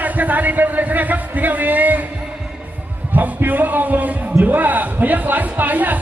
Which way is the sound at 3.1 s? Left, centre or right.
Right.